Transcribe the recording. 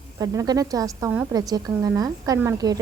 గడ్డనకనే చేస్తాము ప్రత్యేకంగా. కానీ మనకి.